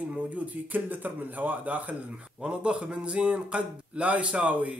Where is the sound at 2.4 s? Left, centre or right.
Right.